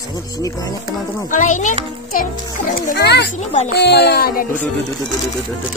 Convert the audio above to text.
Di sini banyak teman-teman. Kalau ini sering dulu di sini banyak. Kalau ada di sini.